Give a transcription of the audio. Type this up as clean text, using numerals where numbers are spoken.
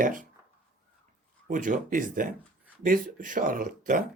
Ucu bizde. Biz şu aralıkta.